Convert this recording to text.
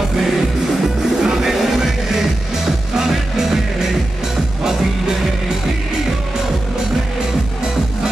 Ga met me mee, ga met me mee, want iedereen die mee.